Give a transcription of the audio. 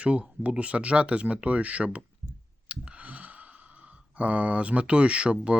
Цю буду саджати з метою, щоб